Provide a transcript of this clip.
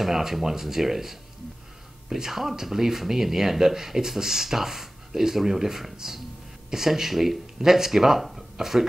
Out in ones and zeros. But it's hard to believe for me in the end that it's the stuff that is the real difference. Essentially, let's give up a fruit.